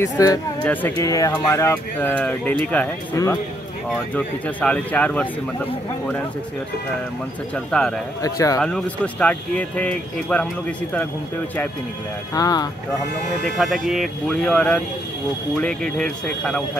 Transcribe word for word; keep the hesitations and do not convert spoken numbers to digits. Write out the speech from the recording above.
इस जैसे कि ये हमारा डेली का है सेवा, और जो पीछे साढ़े चार वर्ष से मतलब four and six year month से चलता आ रहा है। अच्छा। हम लोग इसको स्टार्ट किए थे, एक बार हम लोग इसी तरह घूमते हुए चाय पीने के लिए आए थे। हाँ। तो हम लोग ने देखा था कि एक बूढ़ी औरत वो कूड़े के ढेर से खाना उठा।